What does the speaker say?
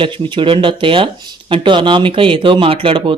లక్ష్మి చూడండి అత్తయ్య అంటూ అనామిక ఏదో మాట్లాడబోతుంది.